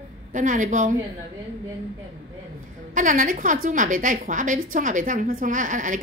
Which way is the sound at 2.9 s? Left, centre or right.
Right.